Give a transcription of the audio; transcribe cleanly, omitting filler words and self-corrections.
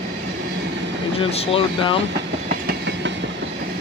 Engine slowed down.